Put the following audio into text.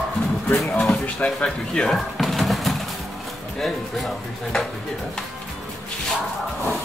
We bring our fish tank back to here. Okay, we bring our fish tank back to here.